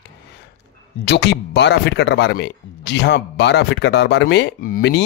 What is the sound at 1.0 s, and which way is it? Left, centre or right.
Speech, left.